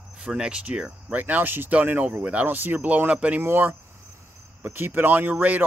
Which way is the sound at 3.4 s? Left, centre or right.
Right.